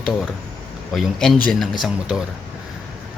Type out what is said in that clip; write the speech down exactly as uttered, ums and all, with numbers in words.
Motor o yung engine ng isang motor.